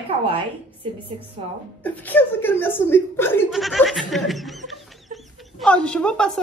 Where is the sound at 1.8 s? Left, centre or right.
Centre.